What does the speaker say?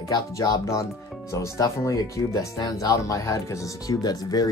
It got the job done. So it's definitely a cube that stands out in my head because it's a cube that's very